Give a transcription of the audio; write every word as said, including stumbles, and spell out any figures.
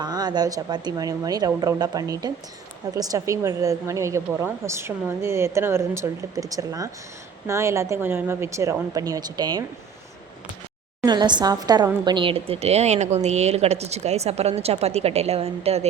அதாவது சப்பாத்தி மணி மாதிரி ரவுண்ட் ரவுண்டாக பண்ணிவிட்டு அதுக்குள்ளே ஸ்டஃபிங் பண்ணுறதுக்கு மாதிரி வைக்க போகிறோம். ஃபஸ்ட் நம்ம வந்து எத்தனை வருதுன்னு சொல்லிட்டு பிரிச்சிடலாம். நான் எல்லாத்தையும் கொஞ்சம் கொஞ்சமாக பிரித்து ரவுண்ட் பண்ணி வச்சுட்டேன். நல்லா சாஃப்டாக ரவுண்ட் பண்ணி எடுத்துகிட்டு எனக்கு வந்து ஏழு கிடச்சிச்சு கைஸ். அப்புறம் வந்து சப்பாத்தி கட்டையில் வந்துட்டு அதை.